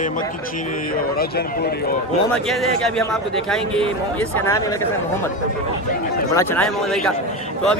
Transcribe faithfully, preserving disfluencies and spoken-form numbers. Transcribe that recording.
मक्की चीनी और राजनपुरी और मोहम्मद कहते हैं कि अभी हम आपको दिखाएंगे। इसका नाम है मेरे मोहम्मद, बड़ा चला है मोहम्मद भाई का। तो अभी।